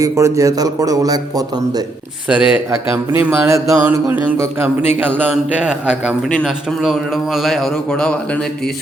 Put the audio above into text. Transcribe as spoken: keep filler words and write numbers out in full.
కూడా జీతాలు కూడా ఇవ్వలేకపోతుంది. సరే, ఆ కంపెనీ మానేద్దాం అనుకుని ఇంకో కంపెనీకి వెళ్దాం అంటే ఆ కంపెనీ నష్టంలో ఉండడం వల్ల ఎవరు కూడా వాళ్ళని తీసు.